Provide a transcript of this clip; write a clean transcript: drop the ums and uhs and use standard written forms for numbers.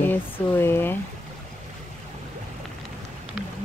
Eso es.